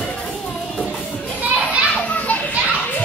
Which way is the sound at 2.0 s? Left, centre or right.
Left.